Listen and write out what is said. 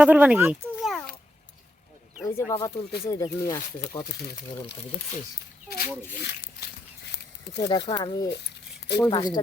তুলবা নাকি? ওই যে বাবা তুলতেছে, ওই দেখ নিয়ে আসতেছে, কত সুন্দর সুন্দর ওলকপি, দেখছিস? তো দেখো আমি এই পাঁচটা।